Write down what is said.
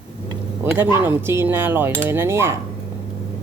โอ้ยถ้ามีขนมจีนนะอร่อยเลยนะเนี่ย